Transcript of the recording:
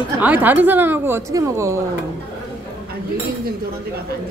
아니, 다른 사람하고 어떻게 먹어? 아니, 유진생 저런 데 가서.